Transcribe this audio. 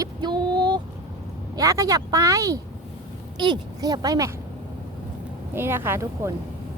ปอยู่ อย่าขยับไป อีก ขยับไปแม่ นี่นะคะทุกคน